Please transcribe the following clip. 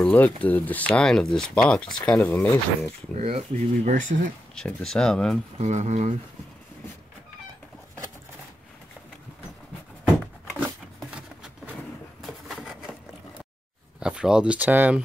Look, the design of this box, it's kind of amazing. If you Hurry up, you reversing it? Check this out, man. Hold on, hold on. After all this time,